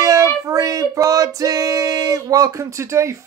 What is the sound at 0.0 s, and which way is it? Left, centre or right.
Female singing, right.